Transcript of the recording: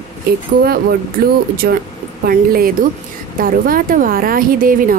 ఎక్కువ వడ్లు పండలేదు. తరువాత వారాహిదేవి.